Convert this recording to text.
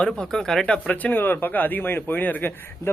மறுபக்கம் கரெக்டாக பிரச்சனைகள் ஒரு பக்கம் அதிகமாகி போயினே இருக்கு. இந்த